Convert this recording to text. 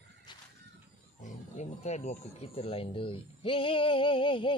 Ieu teh dua kikir lain deui. Hehehe.